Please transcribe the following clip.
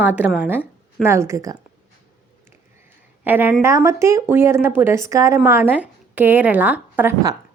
മാത്രമാണ് നൽകുക. രണ്ടാമത്തെ ഉയർന്ന പുരസ്കാരമാണ് കേരള പ്രഭ.